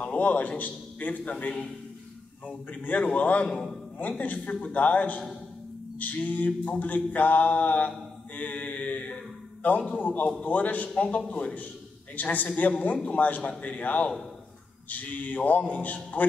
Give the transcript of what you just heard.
Falou, a gente teve também, no primeiro ano, muita dificuldade de publicar tanto autoras quanto autores. A gente recebia muito mais material de homens, por